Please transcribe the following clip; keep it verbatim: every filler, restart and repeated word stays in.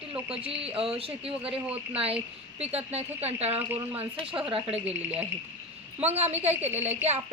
लोक जी अ, शेती वगैरे होत नाही, पिकत नाहीत, हे कंटाळा करून माणसं शहराकडे गेलेली आहेत. मग आम्ही काय केलेलं आहे की आप.